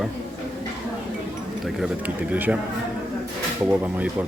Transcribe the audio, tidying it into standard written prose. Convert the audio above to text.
Tutaj krewetki tygrysie. Połowa mojej porcji.